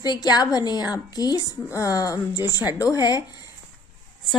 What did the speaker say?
पे क्या बने आपकी जो शेडो है।